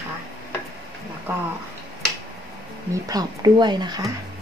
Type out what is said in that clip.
แล้วก็ มี prop ด้วยนะคะ